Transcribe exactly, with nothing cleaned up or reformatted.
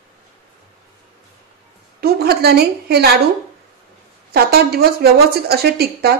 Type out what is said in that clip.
तूप घातल्याने हे लाडू सात आठ दिवस व्यवस्थित असे टिकतात.